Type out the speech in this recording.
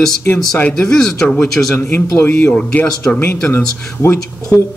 Inside the visitor, which is an employee or guest or maintenance, who